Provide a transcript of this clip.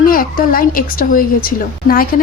একটা line extra হয়ে গিয়েছিল না। এখানে।